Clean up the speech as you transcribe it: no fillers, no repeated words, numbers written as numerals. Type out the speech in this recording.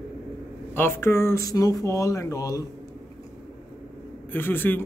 After snowfall and all, if you see